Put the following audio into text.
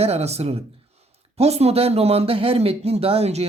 Arasılık. Postmodern romanda her metnin daha önce